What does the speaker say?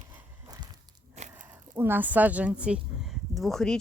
У нас саджанці двохрічні.